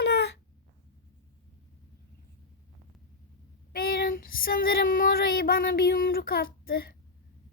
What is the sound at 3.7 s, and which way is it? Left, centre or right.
Female singing, left.